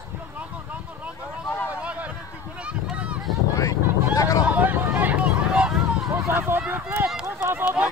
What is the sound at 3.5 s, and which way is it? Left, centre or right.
Vehicle, left.